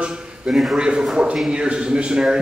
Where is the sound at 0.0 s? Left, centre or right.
Centre.